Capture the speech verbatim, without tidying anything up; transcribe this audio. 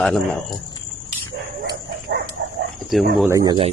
Alam na ako. Ito yung gulay niya, guys.